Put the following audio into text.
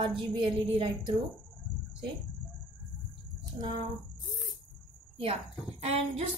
RGB LED right through. See? So now, yeah, and just